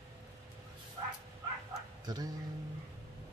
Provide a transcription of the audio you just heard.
Ta-da!